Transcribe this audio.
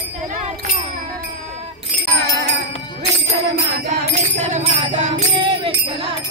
विठ्ठल माझा, विठ्ठल माझा, मी विठ्ठलाचा.